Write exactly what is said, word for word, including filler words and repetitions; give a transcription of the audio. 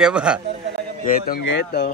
Ba? Getong geto.